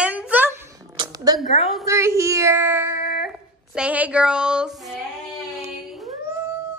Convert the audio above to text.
The girls are here. Say hey, girls. Hey.